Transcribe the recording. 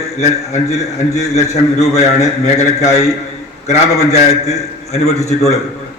5 ലക്ഷം രൂപയാണ് മേഖലക്കായി ഗ്രാമപഞ്ചായത്ത് അനുവദിച്ചിട്ടുള്ളത്.